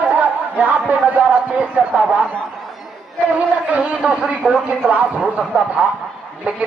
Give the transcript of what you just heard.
यहाँ पे नजारा पेश करता हुआ कहीं ना कहीं दूसरी गोल की तलाश हो सकता था, लेकिन।